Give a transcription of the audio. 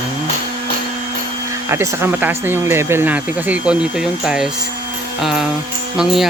At saka mataas na yung level natin kasi kung dito yung tiles, mangyayari.